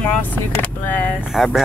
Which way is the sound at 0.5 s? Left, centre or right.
Left.